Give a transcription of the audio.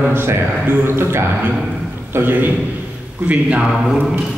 Sẽ đưa tất cả những tờ giấy. Quý vị nào muốn.